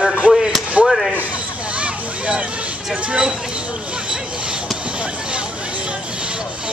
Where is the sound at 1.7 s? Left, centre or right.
Right.